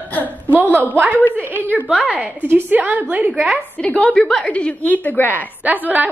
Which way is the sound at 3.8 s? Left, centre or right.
Left.